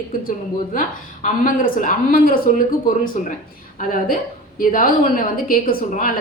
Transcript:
இருக்குன்னு சொல்லும்போது தான் அம்மங்கிற சொல். அம்மங்கிற சொல்லுக்கு பொருள் சொல்கிறேன். அதாவது ஏதாவது ஒன்றை வந்து கேட்க சொல்கிறோம். அல்லது.